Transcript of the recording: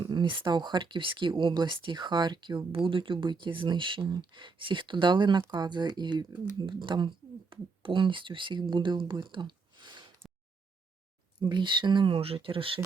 Міста у Харківській області, Харків будуть убиті, знищені. Всі, хто дали накази, і там повністю всіх буде вбито. Більше не можуть рашисти.